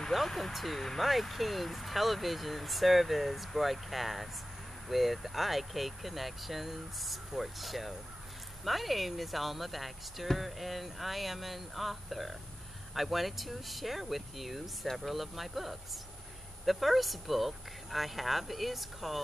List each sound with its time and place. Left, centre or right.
0.1 s speech: centre